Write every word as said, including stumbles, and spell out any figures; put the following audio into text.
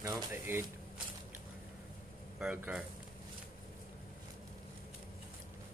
Now I eat burger.